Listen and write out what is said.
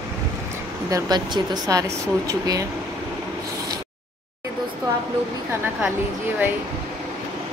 इधर बच्चे तो सारे सो चुके हैं। दोस्तों आप लोग भी खाना खा लीजिए भाई।